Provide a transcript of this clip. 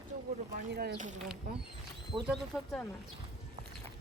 쪽으로 많이 다녀서 그런가? 모자도 썼잖아.